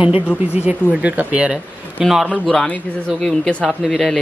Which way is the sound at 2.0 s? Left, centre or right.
Centre.